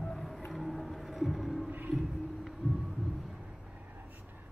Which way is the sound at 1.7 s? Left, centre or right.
Right.